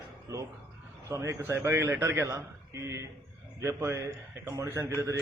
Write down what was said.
लोक. सो आमी एक साहेबाक एक लेटर केला की जे पळय एका मनशान कितें तरी.